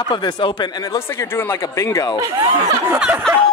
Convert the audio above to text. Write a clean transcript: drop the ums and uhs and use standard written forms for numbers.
Of this open, and it looks like you're doing like a bingo.